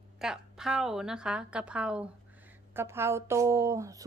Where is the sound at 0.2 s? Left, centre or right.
Centre.